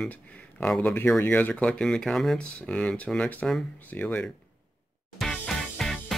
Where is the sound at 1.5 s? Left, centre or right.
Centre.